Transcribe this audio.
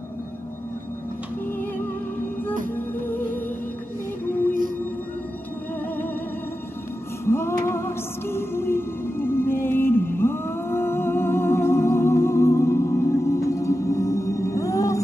In the bleak midwinter, frosty wind made moan. Earth.